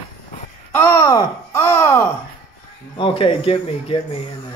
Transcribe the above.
Ah! Ah! Okay, get me in there.